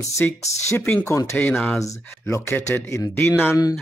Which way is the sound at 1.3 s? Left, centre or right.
Left.